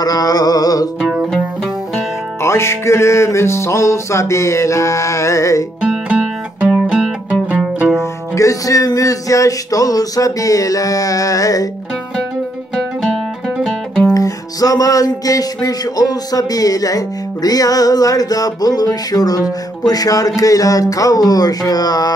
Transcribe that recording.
Aşk gülümüz solsa bile, gözümüz yaş dolsa bile, zaman geçmiş olsa bile, rüyalarda buluşuruz, bu şarkıyla kavuşuruz.